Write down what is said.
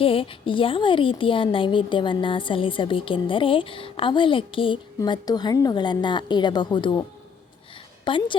ಯಾವ ರೀತಿಯ ನೈವೇದ್ಯವನ್ನು ಸಲ್ಲಿಸಬೇಕೆಂದರೆ ಅವಲಕ್ಕಿ ಮತ್ತು ಹಣ್ಣುಗಳನ್ನು ಇಡಬಹುದು. ಪಂಚ.